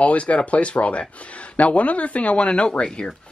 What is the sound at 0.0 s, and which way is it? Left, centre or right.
Speech, left.